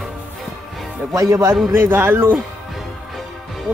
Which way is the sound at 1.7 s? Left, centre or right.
Right.